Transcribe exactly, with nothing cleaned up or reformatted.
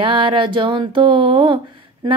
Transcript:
ಯಾರ ಜೋಂತೋ.